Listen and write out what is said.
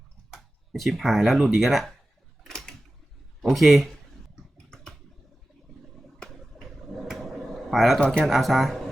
ชิบหายแล้วหลุดอีกแล้วนะ โอเค ไปแล้วตอแกนอาซา